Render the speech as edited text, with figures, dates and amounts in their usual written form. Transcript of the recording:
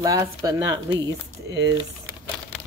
Last but not least is